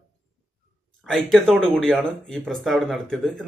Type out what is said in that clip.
ഐക്യത്തോടു കൂടിയാണ് ഈ പ്രസ്താവന നടത്തിയത്.